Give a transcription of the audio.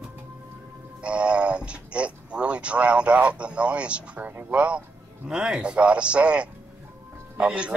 And it really drowned out the noise pretty well. Nice. I gotta say. I was